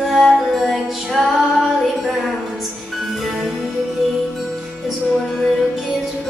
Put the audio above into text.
Like Charlie Brown's, and underneath there's one little gift.